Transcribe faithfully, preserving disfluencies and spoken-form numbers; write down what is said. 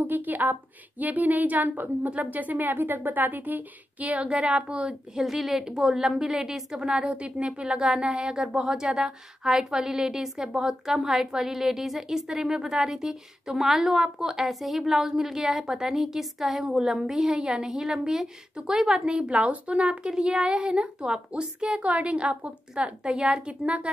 होगी कि आप ये भी नहीं जान, मतलब जैसे मैं अभी तक बताती थी कि अगर आप हेल्दी लेड वो लंबी लेडीज़ का बना रहे हो तो इतने पे लगाना है, अगर बहुत ज़्यादा हाइट वाली लेडीज़ का, बहुत कम हाइट वाली लेडीज़ है, इस तरह मैं बता रही थी। तो मान लो आपको ऐसे ही ब्लाउज़ मिल गया है, पता नहीं किसका है, वो लंबी है या नहीं लंबी है, तो कोई बात नहीं, ब्लाउज़ तो ना आपके लिए आया है ना, तो आप उसके अकॉर्डिंग आपको तैयार कितना कर।